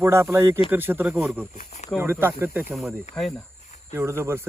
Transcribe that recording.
पुढे आपला 1 एकर क्षेत्र कव्हर करतो. एवढी ताकद त्याच्यामध्ये. आहे ना. एवढं जबरदस्त.